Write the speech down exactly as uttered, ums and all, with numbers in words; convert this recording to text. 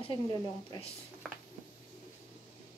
Kasi long press.